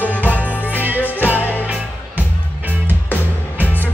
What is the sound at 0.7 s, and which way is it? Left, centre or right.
Music, right.